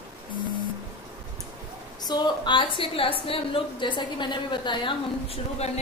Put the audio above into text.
आज के क्लास में हम लोग, जैसा कि मैंने अभी बताया, हम शुरू करने।